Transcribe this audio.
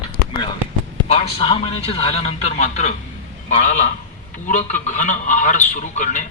मिळावे. बाळ 6 महिन्याचे झाल्यानंतर मात्र बाळाला पूरक घन आहार सुरू करणे.